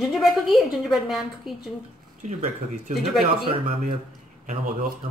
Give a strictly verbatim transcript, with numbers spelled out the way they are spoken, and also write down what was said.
Gingerbread cookie or gingerbread man cookie? Gin- Gingerbread cookies too. They also Gingerbread cookie? remind me of Animal